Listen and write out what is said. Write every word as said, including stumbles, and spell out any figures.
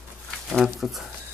Artık.